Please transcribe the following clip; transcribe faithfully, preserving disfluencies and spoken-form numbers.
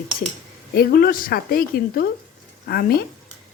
দিচ্ছি। এগুলোর সাথেই কিন্তু আমি।